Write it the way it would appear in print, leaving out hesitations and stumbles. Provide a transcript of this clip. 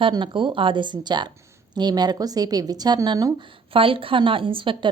విచారణకు ఆదేశించారు. ఈ మేరకు సిపి విచారణను ఫైల్ఖానా ఇన్స్పెక్టర్.